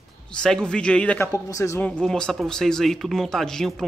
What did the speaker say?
Segue o vídeo aí, daqui a pouco vou mostrar pra vocês aí tudo montadinho, pronto.